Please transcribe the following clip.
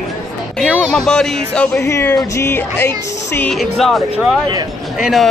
Here with my buddies over here, GHC Exotics, right? Yeah. And